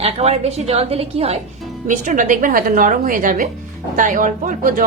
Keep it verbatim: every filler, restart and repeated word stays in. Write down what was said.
একেবারে বেশি জল দিলে কি হয়, মিশ্রণটা দেখবেন হয়তো নরম হয়ে যাবে, তাই অল্প অল্প জল।